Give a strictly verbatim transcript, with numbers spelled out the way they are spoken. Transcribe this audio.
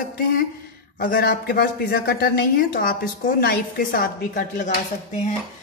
सकते हैं। अगर आपके पास पिज़्ज़ा कटर नहीं है तो आप इसको नाइफ के साथ भी कट लगा सकते हैं।